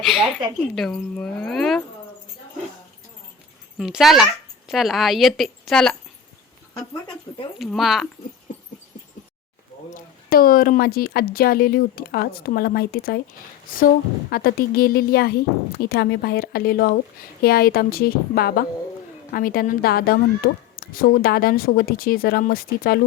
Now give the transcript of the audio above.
डम. चला चला, हा येते, चला मा. तर माझी आजी आलेली होती आज, तुम्हाला माहितीच आहे. सो आता ती गेलेली आहे. इथे आम्ही बाहेर आलेलो आहोत. हे आहेत आमचे बाबा, आम्ही त्यांना दादा म्हणतो. सो दादांसोबत तिची जरा मस्ती चालू.